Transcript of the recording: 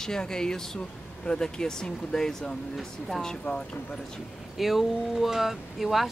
Enxerga isso para daqui a 5, 10 anos, esse festival aqui em Paraty? Eu acho.